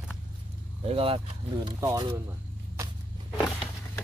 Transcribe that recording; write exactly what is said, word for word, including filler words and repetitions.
Đấy các bác, lươn to luôn mà.